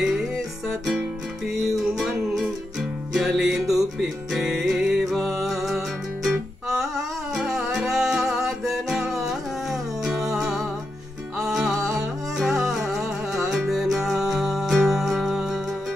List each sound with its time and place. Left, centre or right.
0.0 s music: centre
7.3 s music: centre